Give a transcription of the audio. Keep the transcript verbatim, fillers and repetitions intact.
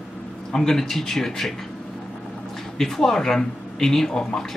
I'm gonna teach you a trick. Before I run any of my